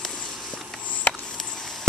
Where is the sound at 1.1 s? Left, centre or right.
Centre.